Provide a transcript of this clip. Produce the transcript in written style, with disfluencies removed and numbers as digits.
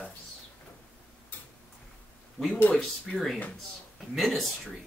We will experience ministry.